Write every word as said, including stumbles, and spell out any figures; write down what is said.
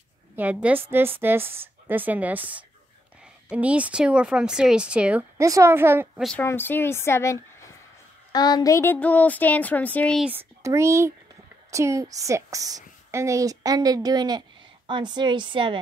Yeah, this, this, this, this, and this. And these two were from Series two. This one from, was from Series seven. Um, they did the little stands from Series three to six. And they ended doing it on Series seven.